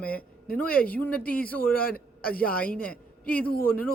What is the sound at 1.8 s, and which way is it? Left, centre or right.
Speech, left.